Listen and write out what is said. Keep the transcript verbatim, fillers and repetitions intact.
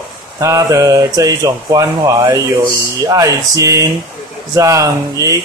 他的这一种关怀、友谊、爱心，让一。